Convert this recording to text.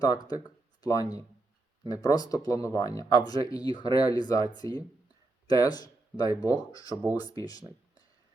Тактик в плані не просто планування, а вже і їх реалізації теж, дай Бог, щоб був успішний.